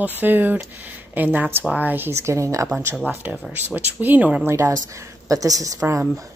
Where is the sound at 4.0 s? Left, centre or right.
Right.